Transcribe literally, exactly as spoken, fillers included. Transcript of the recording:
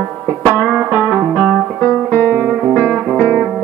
(no speech)